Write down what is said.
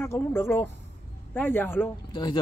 Nó cũng không được luôn. Tới giờ luôn. Tới giờ.